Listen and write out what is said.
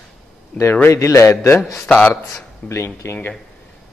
The ready LED starts blinking.